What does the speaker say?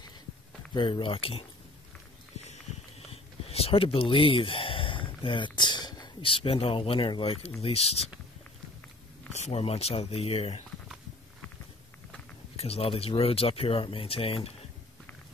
Very rocky. It's hard to believe that you spend all winter, like at least 4 months out of the year, because all these roads up here aren't maintained.